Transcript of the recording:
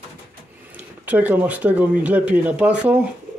Czekam, aż tego mi lepiej napasą.